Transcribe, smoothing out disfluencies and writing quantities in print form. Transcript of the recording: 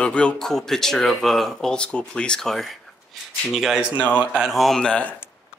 A real cool picture of a old school police car. And you guys know at home that